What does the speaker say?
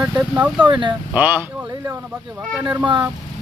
ટાઈપના આવતા હોય ને એવા લઈ લેવાના. બાકી વાંકાનેરમાં.